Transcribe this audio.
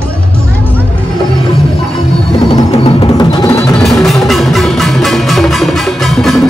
(no speech)